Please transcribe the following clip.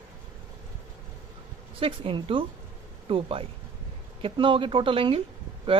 6 into 2 पाई, कितना हो गया टोटल एंगल?